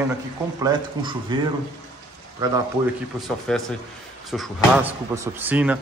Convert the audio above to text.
Aqui completo com chuveiro, para dar apoio aqui para sua festa, pro seu churrasco, para sua piscina.